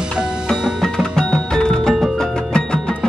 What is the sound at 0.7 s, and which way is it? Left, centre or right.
Music, centre.